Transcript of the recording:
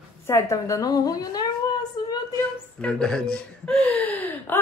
Sério, tá me dando um ruim nervoso, meu Deus. Verdade.